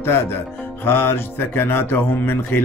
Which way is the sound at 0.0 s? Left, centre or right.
Left.